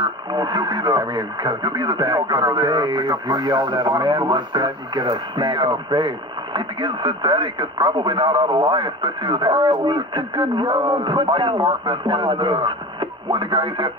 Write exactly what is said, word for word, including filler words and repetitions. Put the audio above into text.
I mean, because back in the day, if you yelled at a man like that, you'd get a smack in the face. If you get synthetic, it's probably not out of line, especially with Or at least a good verbal put my down department, when, uh, when the guys have